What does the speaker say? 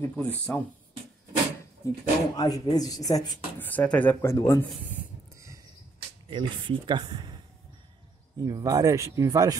De posição. Então, às vezes, em certas épocas do ano, ele fica em várias